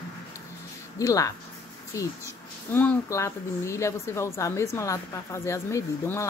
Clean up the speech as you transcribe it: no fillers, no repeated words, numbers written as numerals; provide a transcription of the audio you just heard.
De lata, fit. Uma lata de milho, aí você vai usar a mesma lata para fazer as medidas. Uma